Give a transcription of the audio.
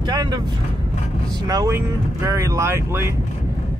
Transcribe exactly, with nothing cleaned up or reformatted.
Kind of snowing very lightly.